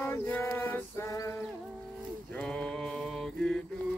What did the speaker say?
Nyasaye, jogi.